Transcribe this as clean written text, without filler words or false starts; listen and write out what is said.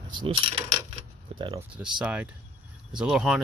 That's loose. Put that off to the side. There's a little harness.